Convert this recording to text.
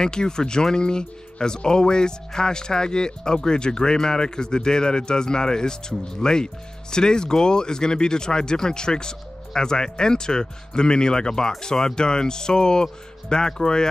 Thank you for joining me. As always, hashtag it, upgrade your Graymatter, because the day that it does matter is too late. Today's goal is gonna be to try different tricks as I enter the mini like a box. So I've done soul, back royale.